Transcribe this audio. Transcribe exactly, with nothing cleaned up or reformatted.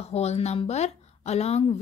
Whole number along.